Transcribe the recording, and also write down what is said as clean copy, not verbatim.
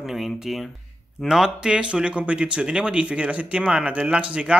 Rifornimenti. Note sulle competizioni. Le modifiche della settimana del Lancia Zagato.